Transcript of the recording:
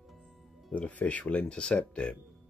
that a fish will intercept it.